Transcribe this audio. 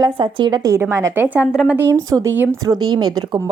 സച്ചിയുടെ തീരുമാനത്തെ ചന്ദ്രമതിയും സുധിയും ശ്രുതിയും എതിർക്കുമ്പോൾ.